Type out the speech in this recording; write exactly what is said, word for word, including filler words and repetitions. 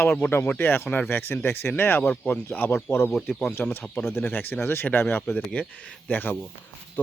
আবার মোটামুটি এখন আর ভ্যাকসিন ট্যাকসিন নেই, আবার আবার পরবর্তী পঞ্চান্ন ছাপ্পান্ন দিনে ভ্যাকসিন আছে, সেটা আমি আপনাদেরকে দেখাবো। তো।